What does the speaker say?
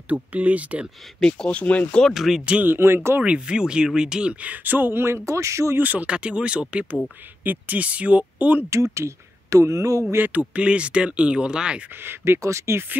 To place them, because when God redeem, when God reveal, he redeem. So when God show you some categories of people, it is your own duty to know where to place them in your life. Because if